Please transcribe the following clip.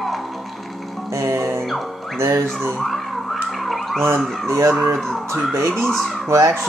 And there's the one of the other of the two babies. Well, actually,